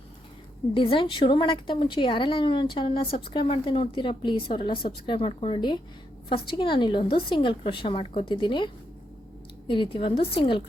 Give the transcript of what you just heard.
Design ಶುರು ಮಾಡೋಕ್ಕಿಂತ ಮುಂಚೆ ಯಾರೆಲ್ಲ ನನ್ನ ಚಾನಲ್ನ ಸಬ್ಸ್ಕ್ರೈಬ್ ಮಾಡದೆ ನೋಡ್ತೀರಾ, ಪ್ಲೀಸ್ ಅವರೆಲ್ಲ ಸಬ್ಸ್ಕ್ರೈಬ್ ಮಾಡ್ಕೊಂಡು. ಫಸ್ಟಿಗೆ ನಾನು ಇಲ್ಲೊಂದು ಸಿಂಗಲ್ ಕ್ರೋಶ ಮಾಡ್ಕೋತಿದ್ದೀನಿ. ಈ ರೀತಿ ಒಂದು ಸಿಂಗಲ್.